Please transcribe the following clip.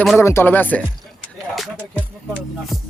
মনে করবেন তলবে আছে।